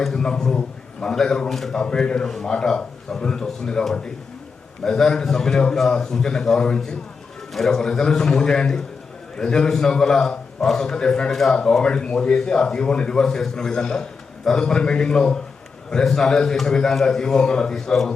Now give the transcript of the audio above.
ఉన్నప్పుడు మన దగ్గర ఉంటే తప్పేటటువంటి మాట సభ్యుల నుంచి వస్తుంది కాబట్టి మెజారిటీ సభ్యుల యొక్క సూచన గౌరవించి మీరు ఒక రెజల్యూషన్ మూవ్ చేయండి. రెజల్యూషన్ ఒకవేళ పాస్ అవుతే డెఫినెట్గా గవర్నమెంట్కి మూవ్ చేసి ఆ జీవోని రివర్స్ చేసుకునే విధంగా తదుపరి మీటింగ్లో ప్రెస్ నాలెడ్జ్ చేసే విధంగా జీవో ఒకవేళ తీసుకురాకపోతే.